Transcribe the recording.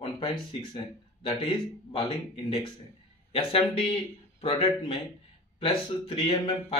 1.6 है, that is balling index है। SMD product में +3 mm।